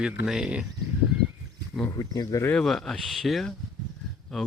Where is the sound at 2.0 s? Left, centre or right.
Left.